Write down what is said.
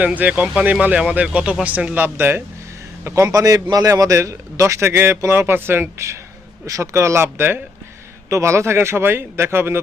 যে কোম্পানি মালে আমাদের কত পার্সেন্ট লাভ দেয়। কোম্পানি মালে আমাদের 10 থেকে 15% শতকরা লাভ দেয়। তো ভালো থাকেন সবাই, দেখা হবে।